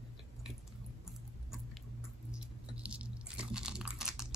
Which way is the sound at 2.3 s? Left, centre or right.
Centre.